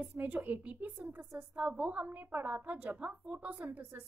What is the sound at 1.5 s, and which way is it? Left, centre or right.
A woman's voice, right.